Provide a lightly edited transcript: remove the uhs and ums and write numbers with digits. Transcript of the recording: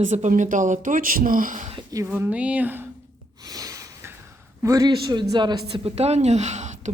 Запам'ятала точно, і вони вирішують зараз це питання.